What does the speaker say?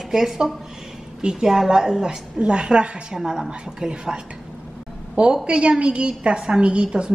Queso y ya las rajas ya nada más lo que le falta. Ok, amiguitas, amiguitos.